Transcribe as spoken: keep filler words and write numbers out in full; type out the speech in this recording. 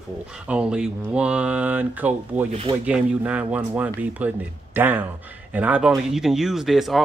Only one coat, boy. Your boy Game U nine one one be putting it down. And I've only, you can use this all.